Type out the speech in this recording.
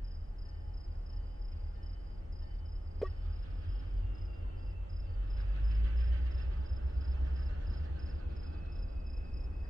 (no speech)